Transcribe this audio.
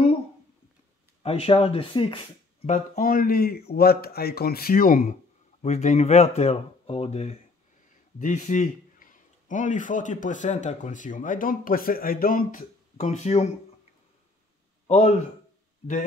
I charge the 6, but only what I consume with the inverter or the DC, only 40% I consume. I don't consume all the